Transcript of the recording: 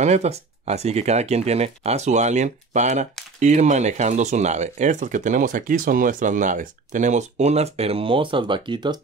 Planetas. Así que cada quien tiene a su alien para ir manejando su nave. Estas que tenemos aquí son nuestras naves. Tenemos unas hermosas vaquitas.